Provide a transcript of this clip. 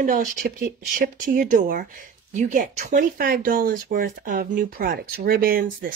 Shipped to your door. You get $25 worth of new products, ribbons, this.